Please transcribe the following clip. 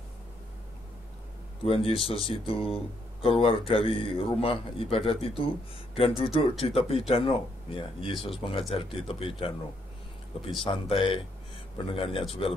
Tuhan Yesus itu keluar dari rumah ibadat itu dan duduk di tepi danau. Ya, Yesus mengajar di tepi danau. Lebih santai, pendengarnya juga.